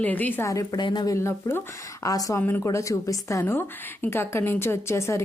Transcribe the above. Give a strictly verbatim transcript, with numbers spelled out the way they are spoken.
లేదు. ఈసారి ఎప్పుడైనా వెళ్ళినప్పుడు ఆ స్వామిని కూడా చూపిస్తాను. ఇంకా అక్కడి నుంచి వచ్చేసరికి.